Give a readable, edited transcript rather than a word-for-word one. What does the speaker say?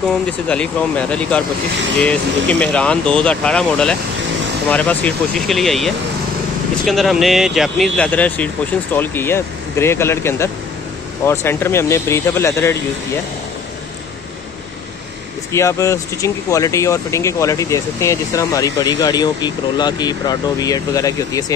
This is Ali from Mehr Ali car Poshish. ये Suzuki Mehran 2018 model है, हमारे पास seat पोशिश के लिए आई है। इसके अंदर हमने Japanese leather seat पोशिश इंस्टॉल की है ग्रे कलर के अंदर, और सेंटर में हमने breathable leather use किया है। इसकी आप स्टिचिंग की क्वालिटी और फिटिंग की क्वालिटी देख सकते हैं, जिस तरह हमारी बड़ी गाड़ियों की, कोरोला की, प्राडो, V8 वगैरह की होती है।